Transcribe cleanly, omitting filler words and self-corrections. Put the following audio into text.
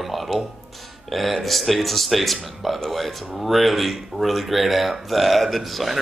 Model. And it's a Statesman, by the way. It's a really, really great amp. The designer